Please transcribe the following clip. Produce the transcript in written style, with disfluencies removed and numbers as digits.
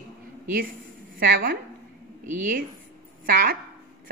ये 7, ये 7।